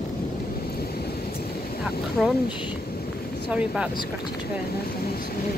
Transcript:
That crunch. Sorry about the scratchy trainers, I need some new